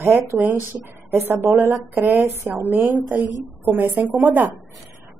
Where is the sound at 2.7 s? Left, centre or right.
Right.